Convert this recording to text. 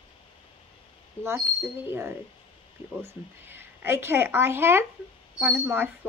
Like the video, be awesome. Okay, I have one of my